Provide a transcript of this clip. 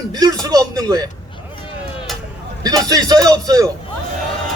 믿을 수가 없는 거예요. 믿을 수 있어요, 없어요?